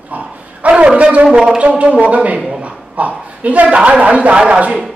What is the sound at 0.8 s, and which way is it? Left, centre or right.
A man's voice, right.